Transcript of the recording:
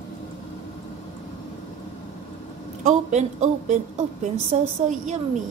Open, open, open. So, so yummy.